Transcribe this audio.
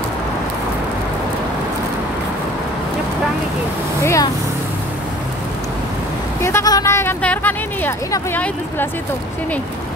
Nyebrang iki. Iya. Kita kalau naik MTR kan ini ya, ini apa yang itu sebelah situ, sini.